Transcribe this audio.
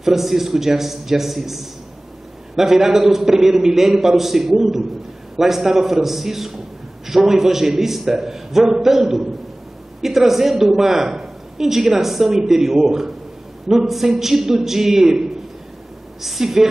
Francisco de Assis. Na virada do primeiro milênio para o segundo, lá estava Francisco, João Evangelista, voltando e trazendo uma indignação interior, no sentido de se ver.